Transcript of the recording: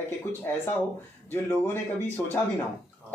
कि कुछ ऐसा हो जो लोगों ने कभी सोचा भी ना हो।